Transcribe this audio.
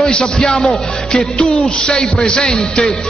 Noi sappiamo che tu sei presente.